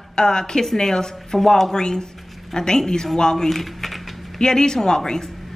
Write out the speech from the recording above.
Kiss nails from Walgreens. I think these from Walgreens. Yeah, these from Walgreens.